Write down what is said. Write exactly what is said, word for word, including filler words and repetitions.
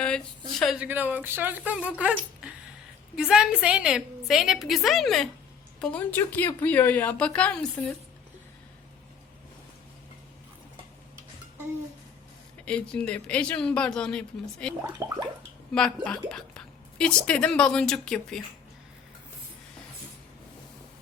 Şaşkına bak. Şaşkın bu kız. Güzel mi Zeynep? Zeynep güzel mi? Baloncuk yapıyor ya. Bakar mısınız? Ecrin de yapıyor. Ecrin'in bardağına yapılması. E- Bak bak bak bak. İç dedim, baloncuk yapıyor.